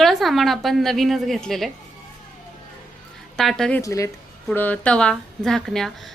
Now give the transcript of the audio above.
सगळं सामान आपण नवीनच घेतलेलं आहे. ताटं घेतलेले आहेत, पुढं तवा, झाकण्या.